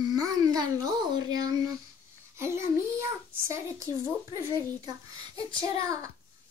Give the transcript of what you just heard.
Mandalorian è la mia serie TV preferita e c'era.